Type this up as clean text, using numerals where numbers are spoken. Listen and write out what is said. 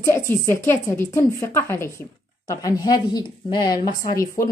تأتي الزكاة لتنفق عليهم. طبعا هذه المصاريف.